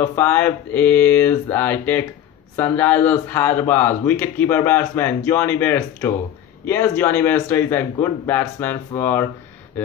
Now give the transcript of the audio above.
5 is I take Sunrisers Hyderabad wicketkeeper batsman Jonny Bairstow. Yes, Jonny Bairstow is a good batsman for